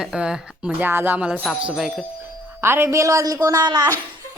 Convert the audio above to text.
म्हणजे आज आम्हाला साफसफाई अरे बेल वाजली, कोण आला?